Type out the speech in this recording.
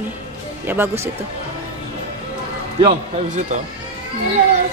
Ya bagus itu. Jan, even zitten.